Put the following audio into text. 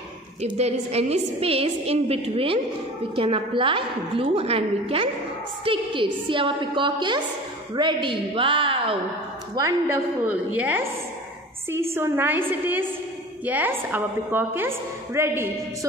If there is any space in between, we can apply glue and we can stick it. See, our peacock is ready. Wow, wonderful. Yes, see, so nice it is. Yes, our peacock is ready. So